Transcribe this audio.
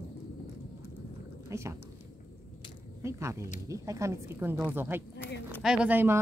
はい、シャーク。はい、食べり。はい、かみつきくんどうぞ。はい。おはようございます。